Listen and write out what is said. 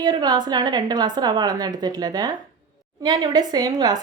ഈ ഒരു ഗ്ലാസ്സിലാണ് 2 ഗ്ലാസ് റവ അളന്നെടുത്തിട്ടുള്ളത്. ഞാനിവിടെ സെയിം ഗ്ലാസ്.